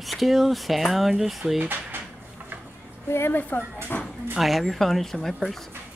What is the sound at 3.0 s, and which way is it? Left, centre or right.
Speech, left.